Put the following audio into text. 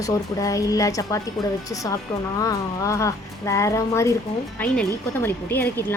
சோறு கூட இல்லை சப்பாத்தி கூட வச்சு சாப்பிட்டோன்னா ஆஹா வேற மாதிரி இருக்கும். ஃபைனலி கொத்தமல்லி போட்டு இறக்கிடலாம்.